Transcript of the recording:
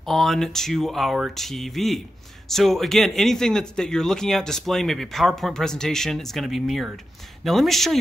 onto our TV. So again, anything that you're looking at displaying, maybe a PowerPoint presentation, is going to be mirrored. Now let me show you.